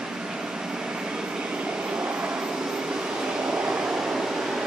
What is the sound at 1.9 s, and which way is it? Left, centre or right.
Vehicle, right.